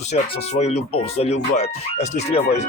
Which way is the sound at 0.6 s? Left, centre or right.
Left.